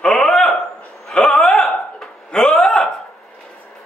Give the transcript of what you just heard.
Ah! Ah! Ah!